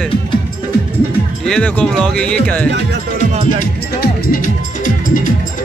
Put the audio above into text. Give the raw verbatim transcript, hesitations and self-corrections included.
ये देखो व्लॉगिंग, ये क्या है?